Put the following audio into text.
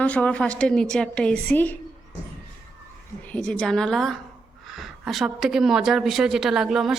সবার ফার্স্টের নিচে একটা এসি, এই যে জানালা। আর সব থেকে মজার বিষয় যেটা লাগলো আমার,